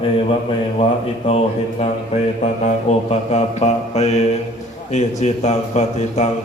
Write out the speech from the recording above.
Evameva ito dinnaṃ petānaṃ upakappati. Icchitaṃ patthitaṃ